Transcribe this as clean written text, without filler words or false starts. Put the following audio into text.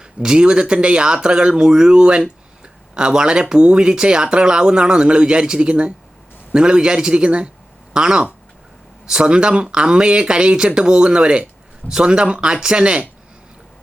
ജീവിതത്തിന്റെ യാത്രകൾ മുഴുവൻ വളരെ പൂവിരിച്ച യാത്രകളാവുമെന്നാണോ നിങ്ങൾ വിചാരിച്ചിരിക്കുന്നത്? ആണോ? സ്വന്തം അമ്മയെ കരയിച്ചിട്ട് പോകുന്നവരെ, സ്വന്തം അച്ഛനെ.